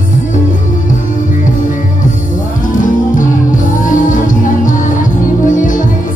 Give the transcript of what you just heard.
Buat Bapak Haji Budi.